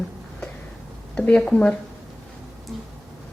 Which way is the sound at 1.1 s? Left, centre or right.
Centre.